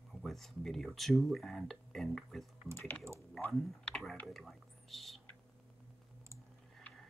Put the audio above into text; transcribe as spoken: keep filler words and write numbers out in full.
with video two and end with video one. Grab it like this.